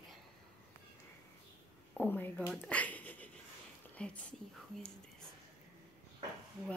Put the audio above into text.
Oh my god. Let's see who is this.